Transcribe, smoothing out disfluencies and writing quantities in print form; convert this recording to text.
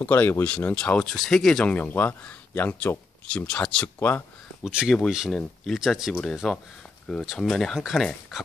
손가락에 보이시는 좌우측 3개의 정면과 양쪽 지금 좌측과 우측에 보이시는 일자집으로 해서 그 전면에 한 칸에 각.